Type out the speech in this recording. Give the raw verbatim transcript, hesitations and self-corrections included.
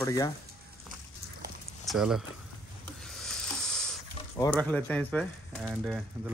पड़ गया। चलो और रख लेते हैं इस पे एंड।